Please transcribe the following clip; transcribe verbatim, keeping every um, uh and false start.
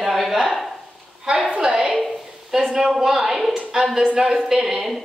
Over. Hopefully there's no white and there's no thinning.